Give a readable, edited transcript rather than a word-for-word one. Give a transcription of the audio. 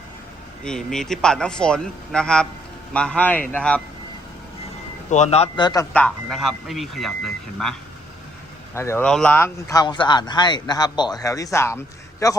นี่มีที่ปัดน้ำฝนนะครับ มาให้นะครับ ตัวน็อตเนิร์ต่างๆนะครับ ไม่มีขยับเลยเห็นไหม นะเดี๋ยวเราล้างทำความสะอาดให้นะครับ เบาะแถวที่ 3 เจ้าของ